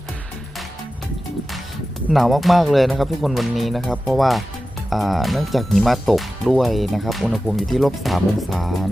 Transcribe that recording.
หนาวมากๆเลยนะครับ ทุกคนวันนี้นะครับ เพราะว่า เนื่องจากหิมะตกด้วยนะครับ อุณหภูมิอยู่ที่-3 องศา